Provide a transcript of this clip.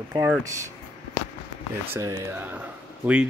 Parts. It's a Legion.